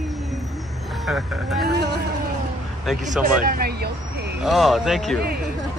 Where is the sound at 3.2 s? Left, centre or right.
Right.